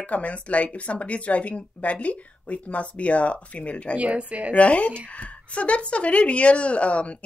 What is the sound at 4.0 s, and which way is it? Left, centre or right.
Speech, right.